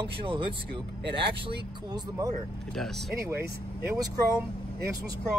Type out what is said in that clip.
Functional hood scoop. It actually cools the motor. It does. Anyways, it was chrome. This was chrome.